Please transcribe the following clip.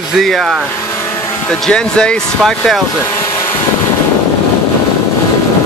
The Gens Ace 5000.